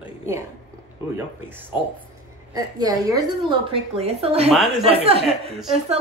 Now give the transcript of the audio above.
Yeah. Ooh, your face soft. Yeah, yours is a little prickly. It's a little, mine is like a cactus. It's a